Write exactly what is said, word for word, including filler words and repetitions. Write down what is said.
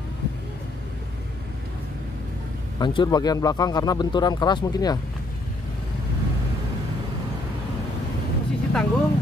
Hancur bagian belakang karena benturan keras mungkin ya. Posisi tanggung.